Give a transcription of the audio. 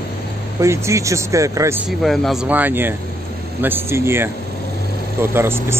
Поэтическое, красивое название на стене кто-то расписал.